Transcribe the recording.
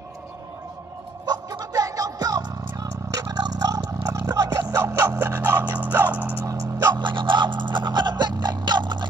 Fuck everything, I'm gone. Leave it alone. Every time I get so close and it all gets blown. Don't play along, 'cause I'm gonna think they know what they